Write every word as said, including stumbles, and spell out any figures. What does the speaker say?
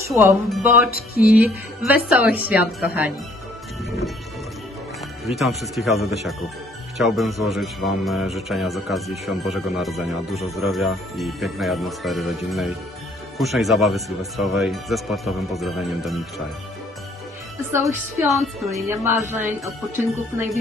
Szło w boczki. Wesołych świąt, kochani. Witam wszystkich A Z S-iaków. Chciałbym złożyć Wam e, życzenia z okazji Świąt Bożego Narodzenia. Dużo zdrowia i pięknej atmosfery rodzinnej, hucznej zabawy sylwestrowej ze sportowym pozdrowieniem Dominik Czaja. Wesołych świąt, spełnienia marzeń, odpoczynków po najbliższym.